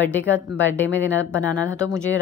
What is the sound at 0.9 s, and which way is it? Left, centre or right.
Speech, centre.